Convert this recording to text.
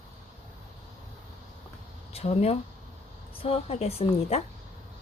점여서 하겠습니다.